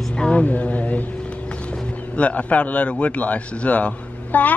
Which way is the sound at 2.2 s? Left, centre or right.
Left.